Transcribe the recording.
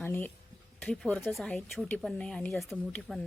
आणि 3/4च आहे, छोटी पण नाही आणि जास्त मोठी पण नाही.